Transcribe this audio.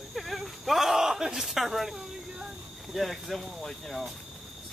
Oh! I just start running. Oh my god. Yeah, because I won't, like, you know.